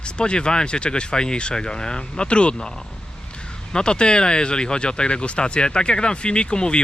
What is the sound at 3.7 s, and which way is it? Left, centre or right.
A man's voice, left.